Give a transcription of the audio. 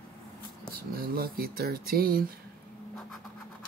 This man lucky 13.